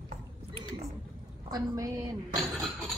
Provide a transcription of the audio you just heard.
ប៉ិនមែន។